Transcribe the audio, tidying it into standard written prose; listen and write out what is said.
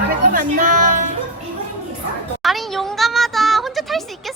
다음에 또 만나. 아린 용감하다. 혼자 탈 수 있겠어?